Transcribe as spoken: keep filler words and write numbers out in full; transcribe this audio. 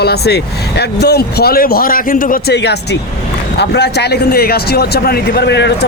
আছে, একদম ফলে ভরা কিন্তু হচ্ছে এই গাছটি। আপনারা চাইলে কিন্তু এই গাছটি হচ্ছে আপনারা নিতে পারবেন। এটা হচ্ছে।